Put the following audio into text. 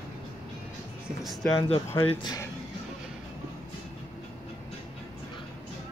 The stand-up height.